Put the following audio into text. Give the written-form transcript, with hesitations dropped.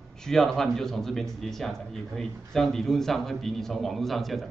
需要的话，你就从这边直接下载也可以，这样理论上会比你从网络上下载。